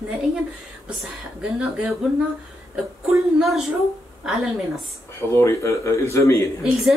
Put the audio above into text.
استثنائيا، بصح قلنا كل نرجعوا على المنصة. حضوري الزاميا يعني.